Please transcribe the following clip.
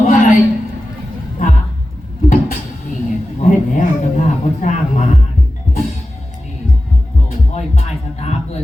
ว่าอะไร ฮะ นี่ไงบอกแล้วเจ้าภาพเขาจ้างมา นี่โถห้อยป้ายสตาฟด้วย